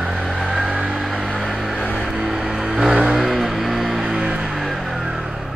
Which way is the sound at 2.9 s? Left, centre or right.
Right.